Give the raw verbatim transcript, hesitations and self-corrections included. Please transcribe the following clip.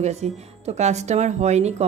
গেছি। তো কাজটা আমার হয়নি।